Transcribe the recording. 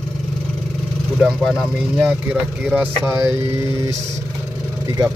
Udang vanaminya kira-kira size 30.